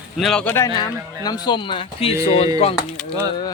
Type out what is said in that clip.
เนี่ยเราก็ได้น้ำส้มมา พี่โซนกล้องเออ